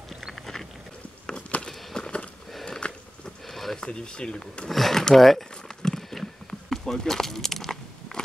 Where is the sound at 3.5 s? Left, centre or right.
Centre.